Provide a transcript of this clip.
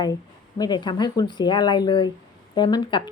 ไม่ได้ทำให้คุณเสียอะไรเลย แต่มันกลับ